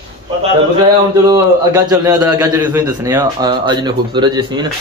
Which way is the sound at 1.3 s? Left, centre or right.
Centre.